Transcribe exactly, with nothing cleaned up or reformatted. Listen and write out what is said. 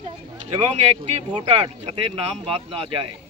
এবং একটি ভোটার যাতে নাম বাদ না যায়।